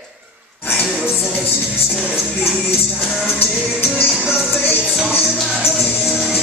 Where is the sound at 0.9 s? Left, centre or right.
Centre.